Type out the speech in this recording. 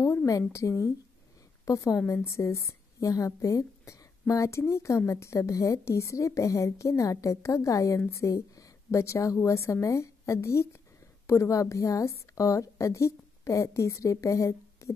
More matinee performances. यहाँ पे matinee का मतलब है तीसरे पहर के नाटक का गायन से बचा हुआ समय, अधिक पूर्वाभ्यास और अधिक तीसरे पहर के।